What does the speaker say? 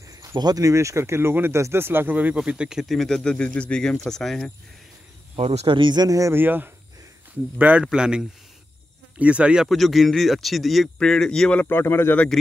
बहुत निवेश करके लोगों ने 10-10 लाख रुपए भी पपीते की खेती में 10-10 20-20 बीघे में फंसाए हैं। और उसका रीज़न है भैया बैड प्लानिंग। ये सारी आपको जो ग्रीनरी अच्छी, ये पेड़, ये वाला प्लॉट हमारा ज़्यादा ग्रीन।